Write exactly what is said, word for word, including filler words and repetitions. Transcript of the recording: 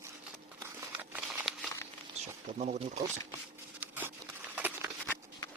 Сейчас по одному вот не получится.